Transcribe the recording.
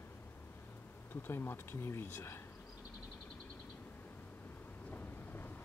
Tutaj matki nie widzę.